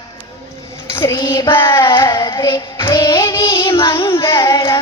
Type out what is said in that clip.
ശ്രീഭദ്രേ ദേവി മംഗളം.